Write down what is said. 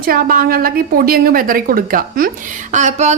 ആ ഭാഗങ്ങളിലൊക്കെ ഈ പൊടി അങ്ങ് വെതറി കൊടുക്കുക. അപ്പോൾ.